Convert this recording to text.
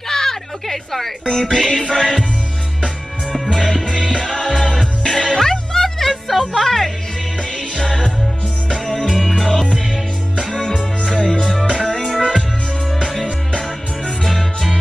God. Okay, sorry. We be friends. I love this so much.